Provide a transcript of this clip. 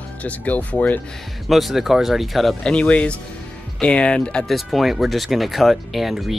Just go for it. Most of the car's already cut up anyways. And at this point, we're just gonna cut and